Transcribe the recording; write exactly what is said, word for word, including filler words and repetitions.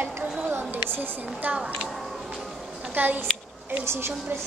El trono donde se sentaba. Acá dice, el sillón.